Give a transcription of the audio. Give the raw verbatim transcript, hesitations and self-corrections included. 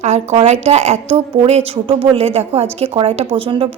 আর কড়াইটা এত পড়ে ছোট বলে দেখো আজকে কড়াইটা প্রচণ্ড।